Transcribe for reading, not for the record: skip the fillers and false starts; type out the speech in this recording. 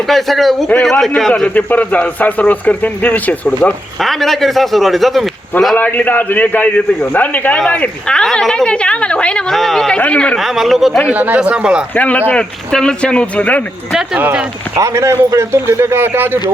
काय सगळं उक्त घेतलं हे वाद नाही झालं काय आमचं? ते परत सासरवास करते आणि ते विषय सोड जाऊ. आम्ही नाही करी सासरवाडी, जा तुम्ही. तुला लागली तर अजून एक गाय देतो घेऊन आणि काय मागितली? आम्हाला काय करायचं? आम्हाला व्हायना म्हणून विकायची ना. आम्हाला नको, तुम्ही तुमच्या सांभाळा. त्यांना छान उचलं जा. जा तुम्ही, जा. आम्ही नाही मोकळे, तुमचे लेका का देऊ.